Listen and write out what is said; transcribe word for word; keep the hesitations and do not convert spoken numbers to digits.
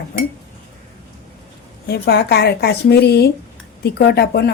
आपण हे पहा, का काश्मीरी तिखट आपण.